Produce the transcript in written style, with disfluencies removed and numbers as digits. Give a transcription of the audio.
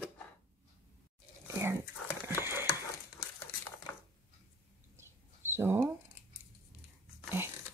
Yan. So,